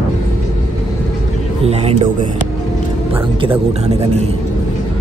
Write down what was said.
Land हो गए, पर अंकिता को उठाने का नहीं है।